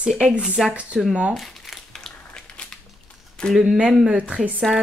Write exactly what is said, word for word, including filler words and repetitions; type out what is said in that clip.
C'est exactement le même tressage.